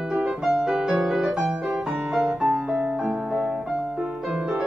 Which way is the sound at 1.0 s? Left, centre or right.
Centre.